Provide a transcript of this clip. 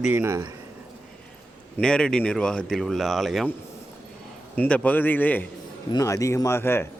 நேரடி நிர்வாகத்தில் உள்ள ஆலயம். இந்த பகுதியிலே இன்னும் அதிகமாக.